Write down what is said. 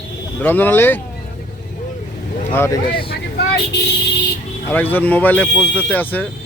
রমজান আলী, হ্যাঁ ঠিক আছে। আর একজন মোবাইলে পোস্ট দিতে আছে।